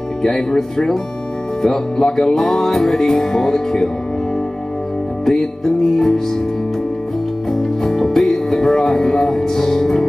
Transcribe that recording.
It gave her a thrill, felt like a lion ready for the kill. Now be it the music, or be it the bright lights,